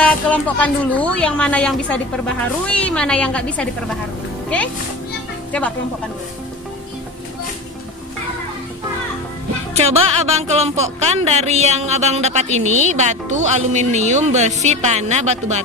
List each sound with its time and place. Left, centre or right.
0.0 s a woman's voice: centre
9.8 s a woman's voice: right